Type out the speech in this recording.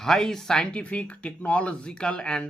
High scientific, technological and